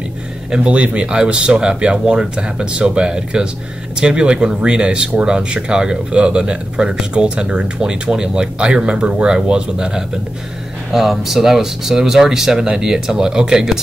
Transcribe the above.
And believe me, I was so happy. I wanted it to happen so bad because it's gonna be like when Rinne scored on Chicago, the Predators goaltender in 2020. I'm like, I remember where I was when that happened. So there was already 798. So I'm like, okay, good.